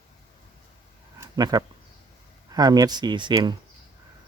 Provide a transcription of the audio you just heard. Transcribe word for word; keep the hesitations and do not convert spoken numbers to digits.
นะครับ ห้าเมตรสี่เซน